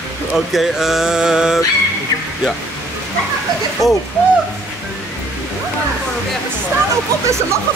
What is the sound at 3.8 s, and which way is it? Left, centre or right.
Speech, left.